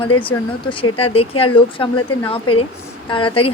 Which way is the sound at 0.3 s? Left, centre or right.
Left.